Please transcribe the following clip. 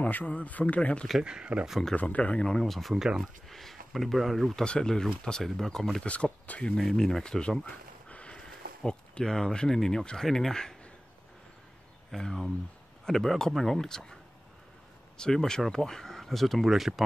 Annars så funkar det helt okej. Eller funkar och funkar, jag har ingen aning om vad som funkar än. Men det börjar rota sig, eller rota sig, det börjar komma lite skott in i miniväxthusen. Och där ser ni Ninja också. Hej Ninja! Ja, det börjar komma igång liksom. Så det är bara att köra på. Dessutom borde jag klippa.